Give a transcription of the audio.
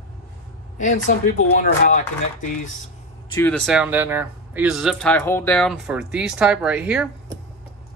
And some people wonder how I connect these to the sound deadener. I use a zip tie hold down for these type right here.